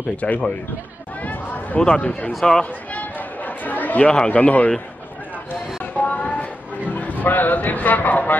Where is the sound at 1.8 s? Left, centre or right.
Centre.